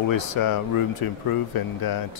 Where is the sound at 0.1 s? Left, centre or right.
Left.